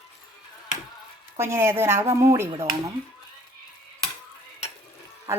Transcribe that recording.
கொஞ்ச நேரத்துக்கு நாங்கள் மூடி விடணும்.